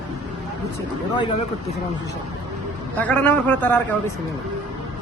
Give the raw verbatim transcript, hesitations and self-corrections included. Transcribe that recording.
বুঝছেন? ওরা ওইভাবে করতেছে মানুষের সাথে। টাকাটা নেওয়ার পরে তারা আর কাউকে চিনে না।